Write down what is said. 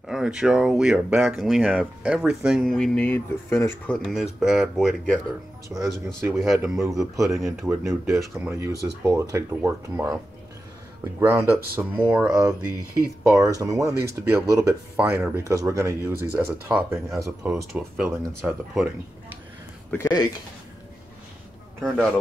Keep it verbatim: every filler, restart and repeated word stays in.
All right, y'all, we are back and we have everything we need to finish putting this bad boy together. So as you can see, we had to move the pudding into a new dish. I'm gonna use this bowl to take to work tomorrow. We ground up some more of the Heath bars, and we wanted these to be a little bit finer because we're gonna use these as a topping as opposed to a filling inside the pudding. The cake turned out a